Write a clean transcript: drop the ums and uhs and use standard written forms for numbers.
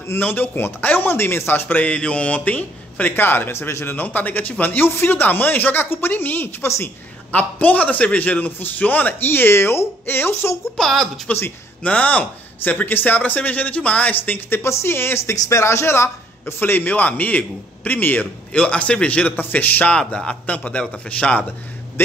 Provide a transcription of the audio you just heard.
Não deu conta. Aí eu mandei mensagem pra ele ontem. Falei, cara, minha cervejeira não tá negativando. E o filho da mãe joga a culpa em mim. Tipo assim, a porra da cervejeira não funciona e eu sou o culpado. Tipo assim, não, isso é porque você abre a cervejeira demais, tem que ter paciência, tem que esperar gelar. Eu falei, meu amigo, primeiro, a cervejeira tá fechada, a tampa dela tá fechada.